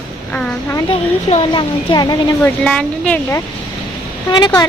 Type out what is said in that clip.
അങ്ങനത്തെ ഈ ഫ്ലോറിൽ അങ്ങനത്തെയാണ്. പിന്നെ വുഡ്ലാൻഡിന്റെ ഉണ്ട്. അങ്ങനെ കുറേ.